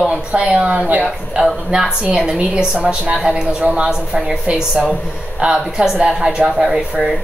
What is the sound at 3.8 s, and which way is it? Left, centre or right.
Speech, centre.